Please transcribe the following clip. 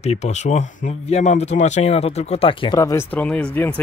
Lepiej poszło. No, ja mam wytłumaczenie na to tylko takie. Z prawej strony jest więcej.